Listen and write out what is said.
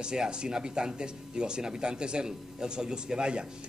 Sea sin habitantes, digo, sin habitantes el Soyuz que vaya.